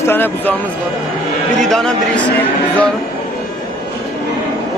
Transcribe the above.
Tane buzağımız var. Biri dana, birisi buzağı.